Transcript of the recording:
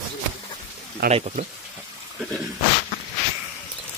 आड़ाई पकड़ो।